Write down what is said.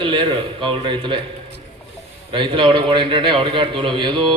లేరు, కౌలు రైతులే. రైతులు ఎవడ కూడా ఏంటంటే ఎవరికాడు ఏదో.